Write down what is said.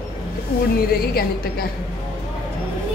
उड़ नहीं रहेगी क्या नहीं तक।